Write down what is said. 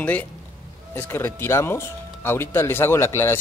Es que retiramos. Ahorita les hago la aclaración.